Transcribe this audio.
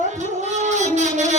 মধুর।